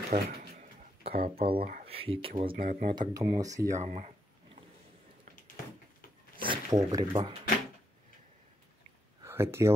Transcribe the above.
Капало, фиг его знает, но я так думаю, с ямы. С погреба. Хотел.